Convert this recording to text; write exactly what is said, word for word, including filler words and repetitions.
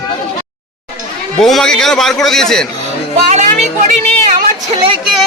বৌমাকে কেন বার করে দিয়েছেন? বার আমি করিনি, আমার ছেলেকে।